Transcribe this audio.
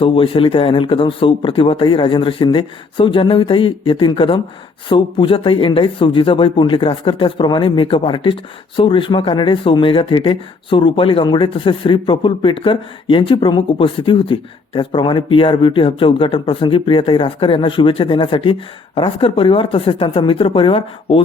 सौ वैशालीताई अनिल कदम, सौ प्रतिभाताई राजेंद्र शिंदे, सौ जान्हवीताई यतीन कदम, सौ पूजाताई एंडाई, सौ जिजाबाई पुंडलिक रासकर, त्याचप्रमाणे मेकअप आर्टिस्ट सौ रेश्मा कानडे, सौ मेघा थेटे, सौ रुपाली गांगुडे तसेच श्री प्रफुल्ल पेटकर यांची प्रमुख उपस्थिती होती. त्याचप्रमाणे PR beauty हबच्या उद्घाटन प्रसंगी प्रियाताई रासकर यांना शुभेच्छा देण्यासाठी रासकर परिवार तसेच त्यांचा मित्र परिवार.